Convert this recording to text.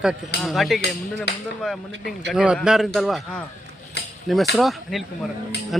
ಘಾಟಿಗೆ ಮುಂದಿನ ಮುಂದಿನ ಮುಂದಿನ ತಿಂಗಳು ಘಾಟಿ. 16ರಿಂದಲ್ವಾ? ಹಾಂ. ನಿಮ್ಮ ಹೆಸರು? ಅನಿಲ್ ಕುಮಾರ್ ಅಂತ.